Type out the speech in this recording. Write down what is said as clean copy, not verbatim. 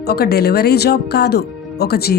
ఒక delivery job కాదు, ఒక